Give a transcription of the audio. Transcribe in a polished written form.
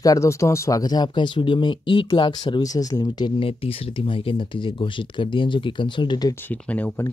नमस्कार दोस्तों, स्वागत है आपका इस वीडियो में। ई clerk services limited ने तीसरी तिमाही के नतीजे घोषित कर दिए हैं, जो कि कंसोलिडेटेड शीट मैंने ओपन।